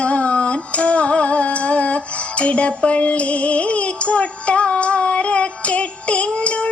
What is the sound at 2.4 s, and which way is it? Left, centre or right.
Music, left.